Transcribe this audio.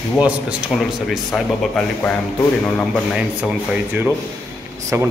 Yuvas pest control service, Saibaba colony, Coimbatore. என்னோடய number 97507.